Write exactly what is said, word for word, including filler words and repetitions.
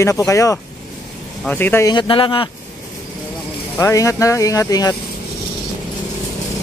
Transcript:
Na po kayo. O, sige tayo, ingat na lang ha. Ah, ingat na lang, ingat, ingat.